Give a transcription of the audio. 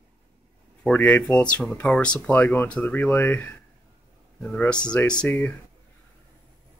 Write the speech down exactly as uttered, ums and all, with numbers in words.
forty-eight volts from the power supply going to the relay, and the rest is A C.